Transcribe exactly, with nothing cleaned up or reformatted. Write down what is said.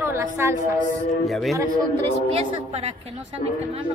Las salsas. Ya ven. Ahora son tres piezas para que no se anden quemando.